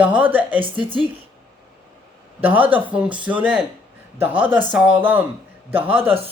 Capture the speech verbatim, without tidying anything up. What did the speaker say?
Daha da estetik, daha da fonksiyonel, daha da sağlam, daha da.